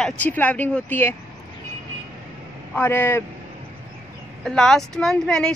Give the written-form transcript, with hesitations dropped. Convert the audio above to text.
अच्छी फ्लावरिंग होती है। और लास्ट मंथ मैंने।